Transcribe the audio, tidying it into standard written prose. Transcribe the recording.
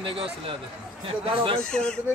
Osiladi. Daromad.